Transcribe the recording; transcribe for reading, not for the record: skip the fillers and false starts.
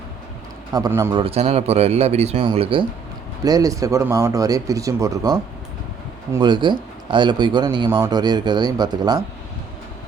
அப்புறம் நம்மளோட சேனலில் போகிற எல்லா வீடியோஸுமே உங்களுக்கு ப்ளேலிஸ்ட்டில் கூட மாவட்டம் வாரியாக பிரிச்சும் போட்டிருக்கோம். உங்களுக்கு அதில் போய் கூட நீங்கள் மாவட்டம் வாரியாக இருக்கிறதையும் பார்த்துக்கலாம்.